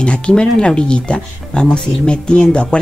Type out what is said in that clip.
Aquí mero en la orillita vamos a ir metiendo.